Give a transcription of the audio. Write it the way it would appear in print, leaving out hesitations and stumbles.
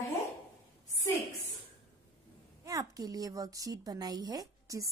है 6। मैंने आपके लिए वर्कशीट बनाई है जिस।